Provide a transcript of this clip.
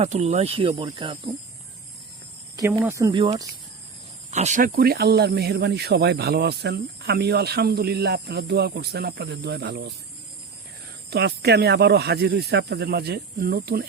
রহমতুল্লাহি বরকাত। কেমন আছেন ভিউয়ার্স? আশা করি আল্লাহর মেহেরবানি সবাই ভালো আছেন। আমিও আলহামদুলিল্লাহ, আপনারা দোয়া করছেন, আপনাদের দোয়ায় ভালো আছি। তো আজকে আমি আবারও হাজির হয়েছি আপনাদের মাঝে নতুন।